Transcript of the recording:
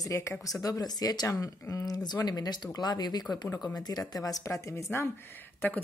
Rijeke. Ako se dobro sjećam, zvoni mi nešto u glavi i vi koji puno komentirate vas pratim i znam. Tako da